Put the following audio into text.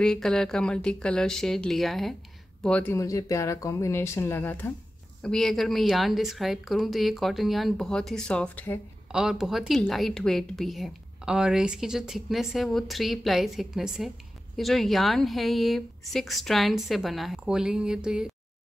Grey colour का multi colour shade लिया है, बहुत ही मुझे प्यारा कॉम्बिनेशन लगा था। अभी अगर मैं यार्न डिस्क्राइब करूँ तो ये कॉटन यार्न बहुत ही सॉफ्ट है और बहुत ही लाइट वेट भी है और इसकी जो थिकनेस है वो 3 प्लाई थिकनेस है। ये जो यार्न है ये 6 स्ट्रैंड से बना है। खोलेंगे तो ये।